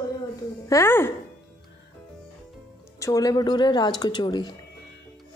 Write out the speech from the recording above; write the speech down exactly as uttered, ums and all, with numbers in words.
हैं? छोले भटूरे, राज कचौड़ी।